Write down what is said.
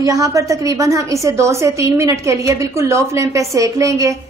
यहाँ पर तकरीबन हम इसे 2 से 3 मिनट के लिए बिल्कुल लो फ्लेम पे सेक लेंगे।